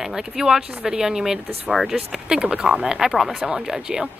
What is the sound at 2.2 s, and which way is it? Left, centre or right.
Speech, centre.